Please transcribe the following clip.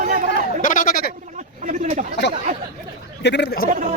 ব্যাপারটা ওকে, ওকে। আসো।